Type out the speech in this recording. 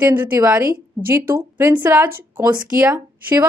Jitendra Tiwari, Jitu, Prince Raj Koskiya, Shivam.